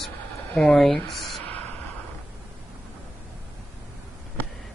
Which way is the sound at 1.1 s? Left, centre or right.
Centre.